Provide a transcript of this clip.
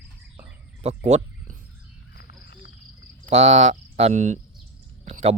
ปลากด ปลาอันกระ